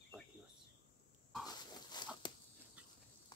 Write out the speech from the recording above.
Continuous.